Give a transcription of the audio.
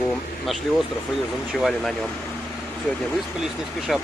Нашли остров и заночевали на нем. Сегодня выспались не спеша.